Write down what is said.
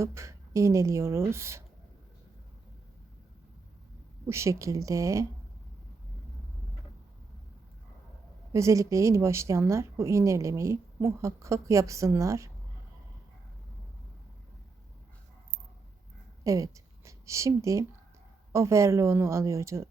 İğneliyoruz. Bu şekilde. Özellikle yeni başlayanlar bu iğnelemeyi muhakkak yapsınlar. Evet. Şimdi overlock'unu alıyoruz.